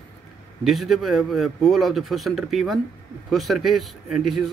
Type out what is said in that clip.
This is the pole of the first center P1, first surface, and this is